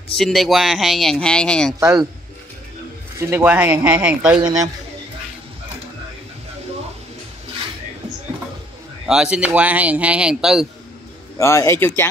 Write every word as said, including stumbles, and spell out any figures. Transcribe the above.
Shindaiwa hai nghìn hai hai nghìn tư. Shindaiwa hai nghìn hai hai nghìn tư anh em. Rồi Shindaiwa hai nghìn hai hai nghìn tư. Rồi Echo trắng.